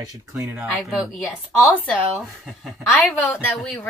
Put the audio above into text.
I should clean it up. I vote yes. Also, I vote that we